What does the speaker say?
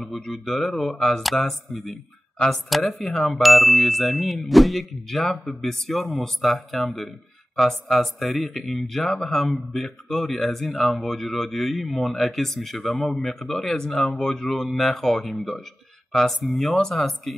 وجود داره رو از دست می‌دیم. از طرفی هم بر روی زمین ما یک جو بسیار مستحکم داریم، پس از طریق این جو هم مقداری از این امواج رادیویی منعکس می‌شه و ما مقداری از این امواج رو نخواهیم داشت. پس نیاز هست که.